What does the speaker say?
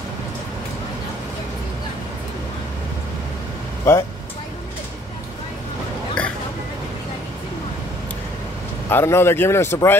What? I don't know. They're giving her sobriety.